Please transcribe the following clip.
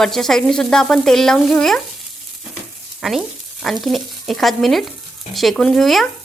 वरच्या साईडने सुद्धा आपण तेल लावून घेऊया आणि आणखीन एखाद मिनिट शेकून घेऊया.